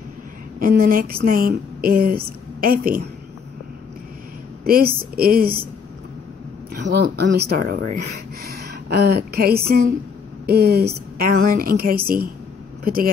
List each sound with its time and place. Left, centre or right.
0.6 s speech: right
4.6 s speech: right
6.7 s a woman's voice: right